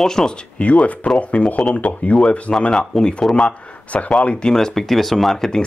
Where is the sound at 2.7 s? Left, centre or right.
Centre.